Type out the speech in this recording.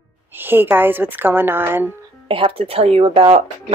Hey guys, what's going on? I have to tell you about